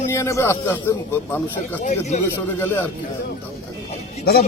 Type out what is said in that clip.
নিয়ে নেবে আস্তে আস্তে, মানুষের কাছ থেকে দূরে সরে গেলে আর কি দাম থাকবে। দাদা।